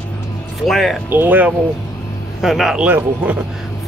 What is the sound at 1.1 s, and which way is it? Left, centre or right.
Speech, right.